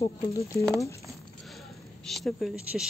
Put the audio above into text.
Kokulu diyor. İşte böyle çeşit.